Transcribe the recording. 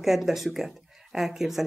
Kedvesüket elképzeli.